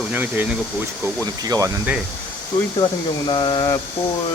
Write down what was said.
운영이 되어 있는 거 보이실 거고, 오늘 비가 왔는데 조인트 같은 경우나 볼.